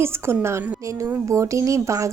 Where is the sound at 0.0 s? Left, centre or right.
Right.